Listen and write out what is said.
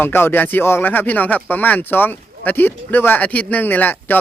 9 เดือนสิออกแล้วครับพี่น้องครับประมาณ2 อาทิตย์หรือว่าอาทิตย์หนึ่งนี่แหละจอบ